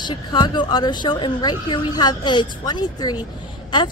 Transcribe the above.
Chicago Auto Show, and right here we have a 23 F.